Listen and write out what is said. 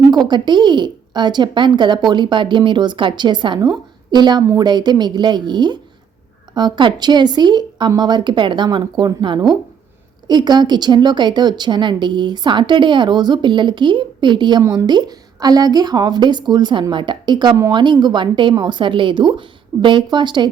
ఇంకొకటి చెప్పాను కదా, పోలీపాడ్యం ఈరోజు కట్ చేశాను. ఇలా మూడైతే మిగిలాయి. కట్ చేసి అమ్మవారికి పెడదాం అనుకుంటున్నాను. ఇక కిచెన్లోకి అయితే వచ్చానండి. సాటర్డే ఆ రోజు పిల్లలకి పీటీఎం ఉంది, అలాగే half day schools అనమాట. ఇక morning one time అవసరం లేదు, బ్రేక్ఫాస్ట్.